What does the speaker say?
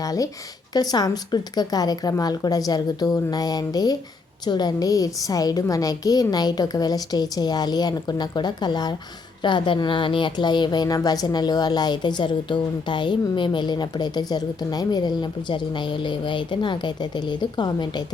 ఇక్కడ సాంస్కృతిక కార్యక్రమాలు కూడా జరుగుతూ ఉన్నాయండి. చూడండి, ఇటు సైడ్ మనకి నైట్ ఒకవేళ స్టే చేయాలి అనుకున్నా కూడా కళారాధన అని అట్లా ఏవైనా భజనలు అలా అయితే జరుగుతూ ఉంటాయి. మేము వెళ్ళినప్పుడు అయితే జరుగుతున్నాయి. మీరు వెళ్ళినప్పుడు జరిగినాయో లేవో అయితే నాకైతే తెలియదు. కామెంట్ అయితే.